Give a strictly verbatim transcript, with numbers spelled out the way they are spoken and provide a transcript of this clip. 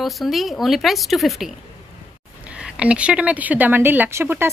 వస్తుంది. Only price two fifty. And next item అయితే చూద్దామండి. లక్ష బుట్ట.